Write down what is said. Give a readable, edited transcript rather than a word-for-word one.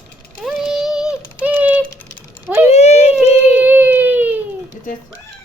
Dit.